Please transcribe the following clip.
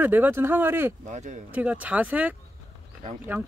내가 준 항아리. 맞아요. 제가 자색 양파.